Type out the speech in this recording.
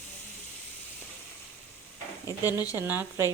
ಇದನ್ನು ಚೆನ್ನಾಗಿ ಫ್ರೈ.